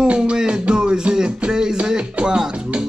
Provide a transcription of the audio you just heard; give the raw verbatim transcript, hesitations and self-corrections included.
Um E dois, E três, E quatro.